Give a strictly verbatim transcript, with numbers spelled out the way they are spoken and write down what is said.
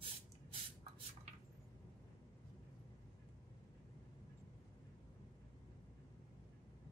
(no speech)